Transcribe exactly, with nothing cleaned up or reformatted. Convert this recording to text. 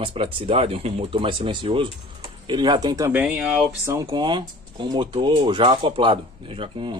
Mais praticidade, um motor mais silencioso. Ele já tem também a opção com, com o motor já acoplado, né? Já com.